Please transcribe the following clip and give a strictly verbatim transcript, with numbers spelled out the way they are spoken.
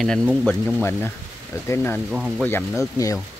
Nên muốn bệnh trong mình rồi cái nền cũng không có dầm nước nhiều.